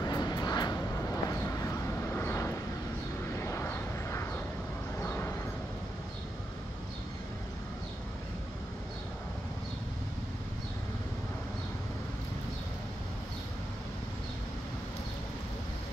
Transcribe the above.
(no speech)